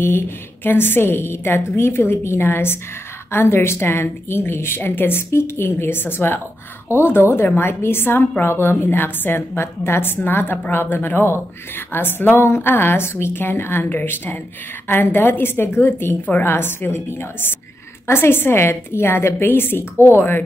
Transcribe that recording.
Can say that we Filipinas understand English and can speak English as well. Although there might be some problem in accent, but that's not a problem at all, as long as we can understand. And that is the good thing for us Filipinos. As I said, yeah, the basic or